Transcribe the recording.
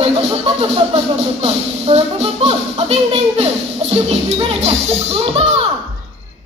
A bing bang boom, a Scooby Doo red attack, boom ba!